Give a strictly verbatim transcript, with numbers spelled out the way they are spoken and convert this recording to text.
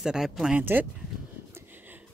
That I planted.